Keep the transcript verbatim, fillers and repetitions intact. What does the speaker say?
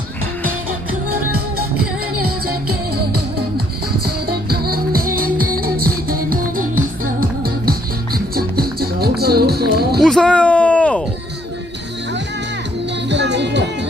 내가 그런 거 그려줄게. 제발 밤에는 집에만 있어. 반짝반짝 웃어요.